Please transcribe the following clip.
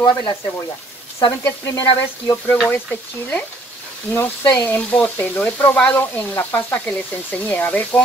Suave la cebolla. ¿Saben que es primera vez que yo pruebo este chile? No sé, en bote. Lo he probado en la pasta que les enseñé. A ver cómo.